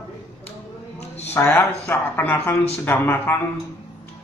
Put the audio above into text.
Saya seakan-akan sedang makan.